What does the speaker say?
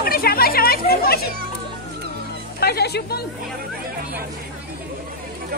शाबाश, शाबाश, शाबाश, शुभम।